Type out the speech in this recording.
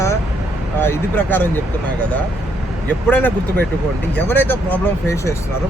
ఇది ప్రకారం చెప్తున్నా కదా, ఎప్పుడైనా గుర్తుపెట్టుకోండి, ఎవరైతే ప్రాబ్లం ఫేస్ చేస్తున్నారో.